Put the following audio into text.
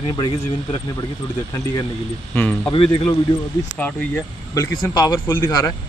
पड़ेगी, ज़मीन पर रखनी पड़ेगी थोड़ी देर ठंडी करने के लिए। अभी भी देख लो वीडियो अभी स्टार्ट हुई है, बल्कि इसमें पावरफुल दिखा रहा है।